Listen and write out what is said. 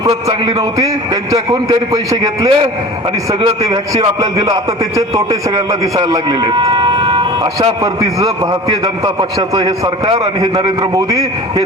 प्रत चांगली नव्हती, त्यांच्याकडून त्यांनी पैसे घेतले आणि सगळं ते व्हॅक्सिन आपल्याला दिलं. आता त्याचे तोटे सगळ्यांना दिसायला लागलेले आहेत. अशा पद्धतीचं भारतीय जनता पक्षाचं हे सरकार आणि हे नरेंद्र मोदी हे.